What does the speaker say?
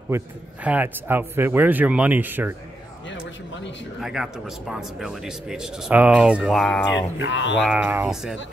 With hats, outfit. Where's your money shirt? Yeah, where's your money shirt? I got the responsibility speech just Oh, wow. Wow. He said,